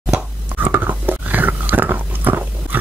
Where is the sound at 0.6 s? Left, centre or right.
Right.